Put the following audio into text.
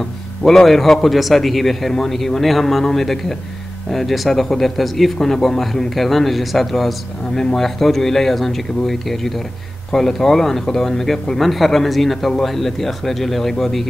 ولا ارهاق جسده بحرمانه، و نه هم معنا می‌ده که جسد خود در تضعیف کنه با محروم کردن جسد را از مما یحتاج الیه، از آنچه که به او احتیاجی داره. قال تعالی، ان خداوند می‌گه قل من حرم زینت الله التي اخرج لعباده.